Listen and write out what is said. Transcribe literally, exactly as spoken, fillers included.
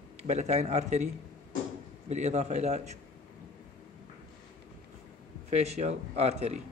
Palatine artery بالإضافة إلى facial artery.